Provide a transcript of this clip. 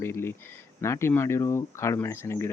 ಇಲ್ಲಿ ನಾಟಿ ಮಾಡಿರೋ ಕಾಳು ಮೆಣಸಿನ ಗಿಡ.